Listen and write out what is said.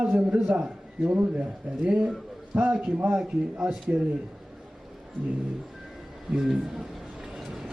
Kazım Rıza yolun rehberi, ta ki maki askeri.